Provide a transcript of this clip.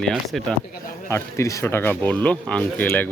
নিয়ে আসছে, এটা 3800 টাকা বললো আঙ্কেল। এক।